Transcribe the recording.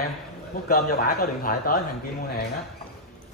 Múc cơm cho bả có điện thoại tới thằng kia mua hàng á.